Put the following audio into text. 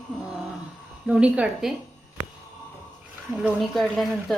लोणी काढते. लोणी काढल्यानंतर.